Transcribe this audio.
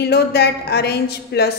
Below that arrange plus.